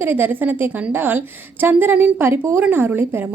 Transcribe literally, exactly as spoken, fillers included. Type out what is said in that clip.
தரிசனத்தை கண்டால் சந்திரனின் பரிபூரண அருளை பெற.